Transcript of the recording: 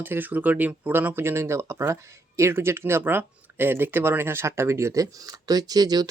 থেকে শুরু করে ডিম ফোটানো পর্যন্ত কিন্তু আপনারা A to Z কিন্তু আপনারা দেখতে পারবেন এখানে 7টা ভিডিওতে। তো হচ্ছে যেহেতু।